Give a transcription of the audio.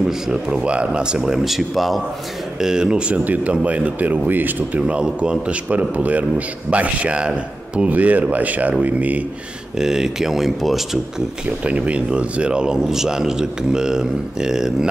Aprovar na Assembleia Municipal, no sentido também de ter o visto o Tribunal de Contas para podermos poder baixar o IMI, que é um imposto que eu tenho vindo a dizer ao longo dos anos de que me